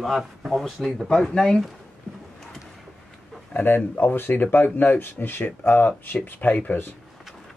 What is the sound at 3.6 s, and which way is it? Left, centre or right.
Speech, left.